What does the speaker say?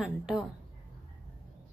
കേട്ടോ.